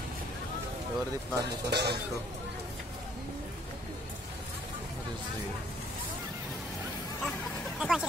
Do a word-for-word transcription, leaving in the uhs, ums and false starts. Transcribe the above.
ఎవరిది plantation?